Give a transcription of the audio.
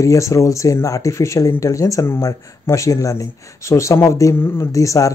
Various roles in artificial intelligence and machine learning. So some of them, these are.